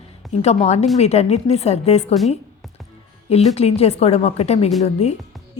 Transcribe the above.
ఇంకా మార్నింగ్ వీటన్నిటిని సర్దేసుకొని ఇల్లు క్లీన్ చేసుకోవడం ఒక్కటే మిగిలింది.